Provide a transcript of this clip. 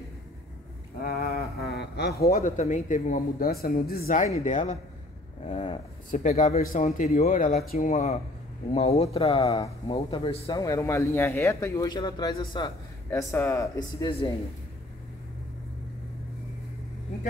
A roda também teve uma mudança no design dela. Se você pegar a versão anterior, ela tinha uma outra versão, era uma linha reta, e hoje ela traz esse desenho.